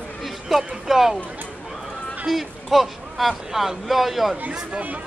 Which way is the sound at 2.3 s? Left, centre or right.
Centre.